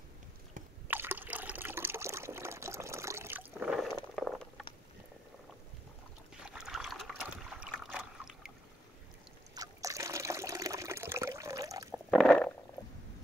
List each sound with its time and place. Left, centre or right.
0.8 s liquid: centre
4.1 s a sound: centre
6.4 s boat: centre
9.6 s water: centre
12.1 s stomach rumble: centre
12.8 s stomach rumble: centre